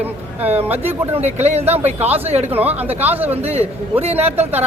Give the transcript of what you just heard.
மத்திய கூட்டணியுடைய கிளையில் தான் போய் காசை எடுக்கணும். அந்த காசை வந்து ஒரே நேரத்தில் தர.